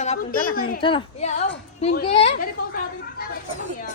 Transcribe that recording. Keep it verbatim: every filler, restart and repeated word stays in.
चला पिंकी.